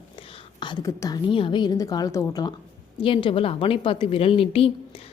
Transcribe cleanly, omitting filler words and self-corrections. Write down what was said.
அதுக்கு தனியாகவே இருந்து காலத்தை ஓட்டலாம் என்றவள் அவனை பார்த்து விரல் நீட்டி.